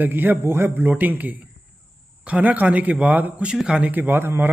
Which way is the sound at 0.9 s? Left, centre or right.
Right.